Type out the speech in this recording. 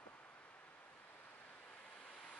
(no speech)